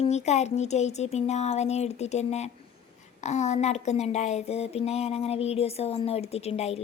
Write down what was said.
കുഞ്ഞി കരഞ്ഞിട്ടായിട്ട് പിന്നെ അവനെ എടുത്തിട്ട് തന്നെ നടക്കുന്നുണ്ടായത്. പിന്നെ ഞാനങ്ങനെ വീഡിയോസോ ഒന്നും എടുത്തിട്ടുണ്ടായില്ല.